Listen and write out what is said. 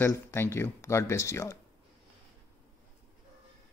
Thank you. God bless you all.